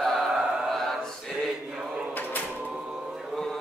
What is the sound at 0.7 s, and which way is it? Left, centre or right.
Choir, centre.